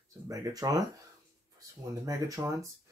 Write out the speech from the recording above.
So Megatron, one of the Megatrons.